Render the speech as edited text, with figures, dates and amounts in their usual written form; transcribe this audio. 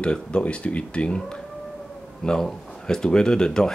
The dog is still eating. Now, as to whether the dog